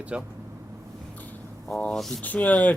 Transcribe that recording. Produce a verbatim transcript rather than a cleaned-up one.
어, 비충혈.